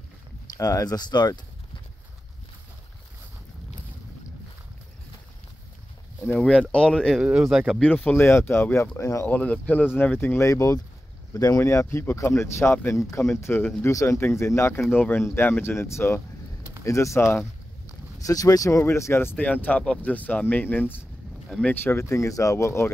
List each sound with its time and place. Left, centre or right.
0.6 s speech: left
6.7 s speech: centre
7.3 s speech: centre
7.8 s speech: centre; by 9.3 s left
9.3 s speech: centre
10.5 s speech: left
13.8 s speech: left
19.3 s speech: centre
21.5 s speech: centre
21.8 s speech: left